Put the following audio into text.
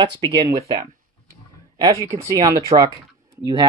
Let's begin with them. As you can see on the truck, you have